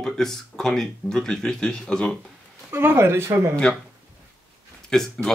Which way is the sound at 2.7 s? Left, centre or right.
Right.